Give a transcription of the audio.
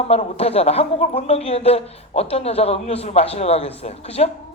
말을 못하잖아. 한국을 못 넘기는데 어떤 여자가 음료수를 마시러 가겠어요? 그죠?